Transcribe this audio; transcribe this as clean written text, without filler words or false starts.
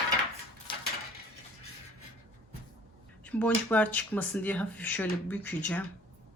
Şimdi boncuklar çıkmasın diye hafif şöyle bükeceğim.